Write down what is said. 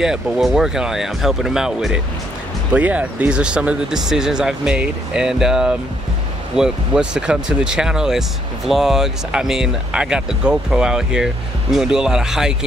Yet, but we're working on it. I'm helping him out with it. But yeah, these are some of the decisions I've made, and what's to come to the channel is vlogs. I mean, I got the GoPro out here. We're gonna do a lot of hiking.